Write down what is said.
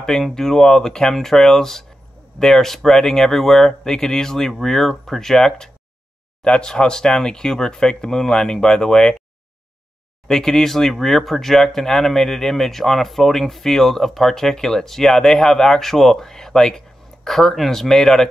Due to all the chemtrails, they are spreading everywhere. They could easily rear project. That's how Stanley Kubrick faked the moon landing, by the way. They could easily rear project an animated image on a floating field of particulates. Yeah, they have actual, like, curtains made out of